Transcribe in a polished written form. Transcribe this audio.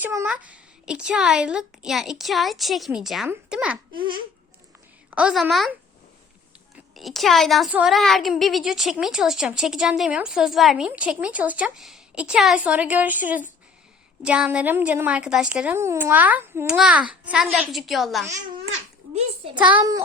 Ama 2 aylık, yani 2 ay çekmeyeceğim, değil mi? Hı. O zaman 2 aydan sonra her gün bir video çekmeye çalışacağım. Çekeceğim demiyorum, söz vermeyeyim. Çekmeye çalışacağım. 2 ay sonra görüşürüz. Canlarım, canım arkadaşlarım. Mua, mua. Sen de öpücük yolla. Bir sürü. Tam.